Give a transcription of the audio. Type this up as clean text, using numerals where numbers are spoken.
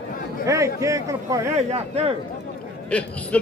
Ey, keyin qilib qo'y, ey, yaxshi. Husni.